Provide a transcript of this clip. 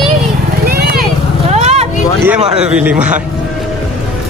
ये मार बिली मार।